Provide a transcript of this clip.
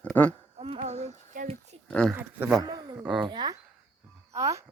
응? 엄마 오늘 진짜로 치킨 같이 응, 써봐. 해 먹는 거야? 어?